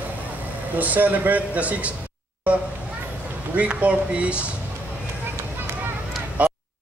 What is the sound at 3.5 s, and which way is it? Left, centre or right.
Speech, right.